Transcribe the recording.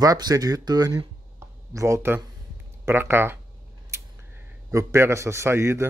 Vai pro send return, volta para cá. Eu pego essa saída.